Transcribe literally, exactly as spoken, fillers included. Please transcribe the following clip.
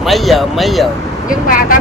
Mấy giờ mấy giờ? Nhưng mà ta.